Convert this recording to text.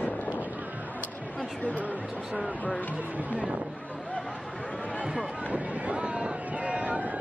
Bunch of people to celebrate.